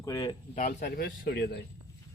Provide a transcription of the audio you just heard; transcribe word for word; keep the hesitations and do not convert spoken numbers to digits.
করে ডাল চারিপাশে ছড়িয়ে দেয়।